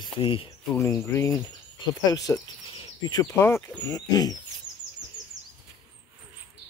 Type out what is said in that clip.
The Bowling Green Clubhouse at Beechwood Park.